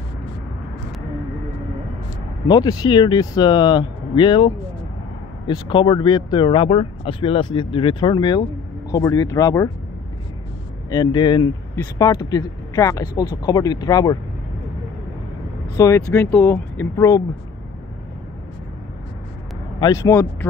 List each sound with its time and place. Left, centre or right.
2.4 s speech: centre
10.9 s speech: centre
15.7 s speech: centre
19.8 s speech: centre